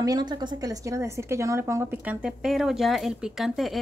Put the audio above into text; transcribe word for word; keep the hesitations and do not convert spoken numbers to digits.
También otra cosa que les quiero decir, que yo no le pongo picante, pero ya el picante.